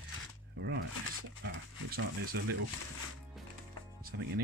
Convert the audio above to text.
Alright, looks like there's a little something in